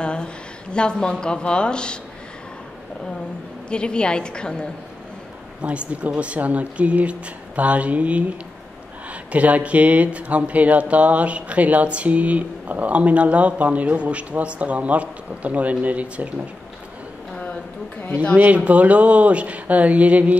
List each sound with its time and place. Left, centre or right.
0.0 s a woman's voice: centre
3.7 s a woman's voice: centre
5.6 s speech: right
18.3 s speech: right